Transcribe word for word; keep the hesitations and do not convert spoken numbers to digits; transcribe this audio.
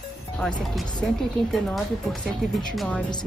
Ó, esse aqui de cento e oitenta e nove por cento e vinte e nove.